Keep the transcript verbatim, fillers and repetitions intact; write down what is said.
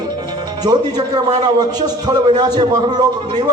જ્યોતિ ચક્ર માના વક્ષસ્થળ બન્યા છે. મહર્લોક ગ્રીવા.